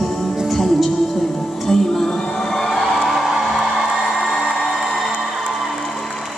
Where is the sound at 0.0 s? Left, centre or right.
Centre.